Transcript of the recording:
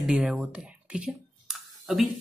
Derive होते हैं, ठीक है। अभी।